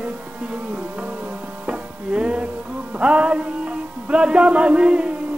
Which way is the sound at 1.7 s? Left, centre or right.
Right.